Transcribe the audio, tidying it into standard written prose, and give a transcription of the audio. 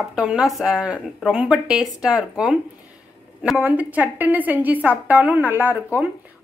சாப்பிட்டோம்னா ரொம்ப டேஸ்ட்டாக இருக்கும். நம்ம வந்து சட்டுன்னு செஞ்சு சாப்பிட்டாலும் நல்லாயிருக்கும்.